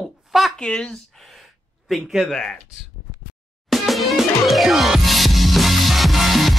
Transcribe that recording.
Fuckers think of that.